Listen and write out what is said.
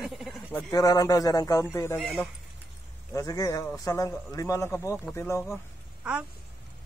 Nagtira lang daw siya ng kaunti ng ano. Sige, usa lang, lima lang kabuok, mutilaw ko. Ah.